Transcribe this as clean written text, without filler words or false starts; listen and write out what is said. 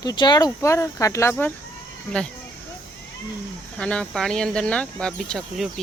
તું ચડ ઉપર ખાટલા પર, લે. આના પાણી અંદર નાખ, બાબી ચકલીઓ પી.